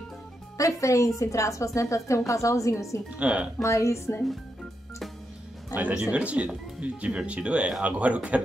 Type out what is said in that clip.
Preferência, entre aspas, né? Pra ter um casalzinho, assim. É. Mas, né? Mas é divertido. Divertido é. Agora eu quero.